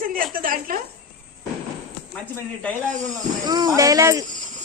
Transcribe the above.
చేస్తా దాంట్లో. మంచి మంచి డైలాగులు ఉన్నాయి. డైలాగ్.